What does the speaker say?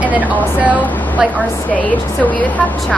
And then also like our stage. So we would have